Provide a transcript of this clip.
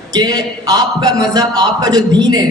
कि आपका मजहब, आपका जो दीन है।